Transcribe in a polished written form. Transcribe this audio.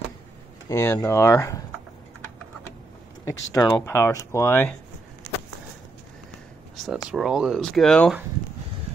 And our external power supply. So that's where all those go.